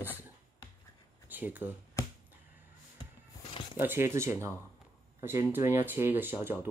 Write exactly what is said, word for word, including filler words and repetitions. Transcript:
始切割。要切之前哈，要先这边要切一个小角度。